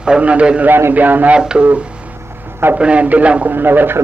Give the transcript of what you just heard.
اور انہاں دے نورانی بیانات توں اپݨے دلاں کوں منور فرمائے۔